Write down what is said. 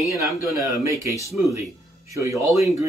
And I'm going to make a smoothie. Show you all the ingredients.